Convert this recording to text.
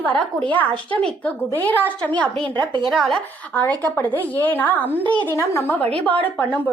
வரக்கூடிய அஷ்டமிக்கு குபேராஷ்டமி அப்படின்ற பெயரால அழைக்கப்படுது. ஏன்னா அன்றைய தினம் நம்ம வழிபாடு பண்ணும்.